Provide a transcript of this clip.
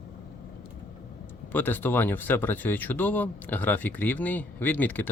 По тестуванню все працює чудово, графік рівний, відмітки.